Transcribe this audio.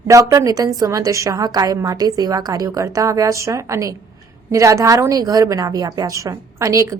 Doctor Nitin Sumant Shah કાયમ માટે સેવા કાર્યો કરતા આવ્યા છે અને નિરાધારોને ઘર બનાવી આપ્યા છે. અનેક.